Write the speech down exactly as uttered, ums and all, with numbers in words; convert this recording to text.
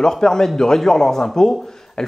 Leur permettre de réduire leurs impôts. Elles